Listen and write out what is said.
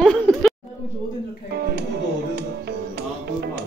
कोई 2 दिन रखा गया। 2 दिन। हाँ, कोई बात।